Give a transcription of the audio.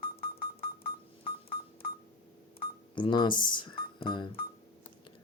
В нас.